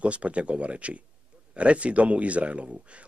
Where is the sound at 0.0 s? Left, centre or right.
Right.